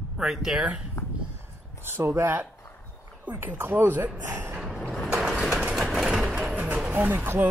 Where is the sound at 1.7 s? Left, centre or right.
Right.